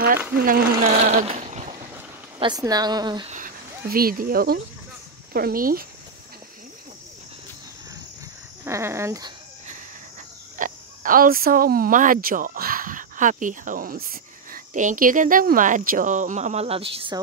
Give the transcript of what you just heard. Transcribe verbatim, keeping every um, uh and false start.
Lahat ng nag-pass ng video for me. And also Majo Happy Homes. Thank you, gandang Majo. Mama loves you so.